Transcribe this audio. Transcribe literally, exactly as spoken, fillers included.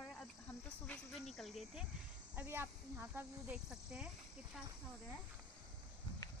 और अब हम तो सुबह सुबह निकल गए थे। अभी आप यहाँ का व्यू देख सकते हैं कितना अच्छा हो रहा है।